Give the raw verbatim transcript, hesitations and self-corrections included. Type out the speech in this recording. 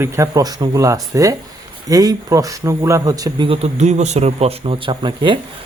পরীক্ষার প্রশ্নগুলো আছে, এই প্রশ্নগুলার হচ্ছে বিগত দুই বছরের প্রশ্ন হচ্ছে আপনাকে।